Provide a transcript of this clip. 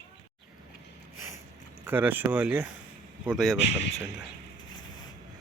Kara Şövalye. Burada ye bakalım sen de.